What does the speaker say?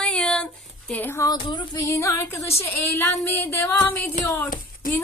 Deha Doruk ve yeni arkadaşı eğlenmeye devam ediyor. Yeni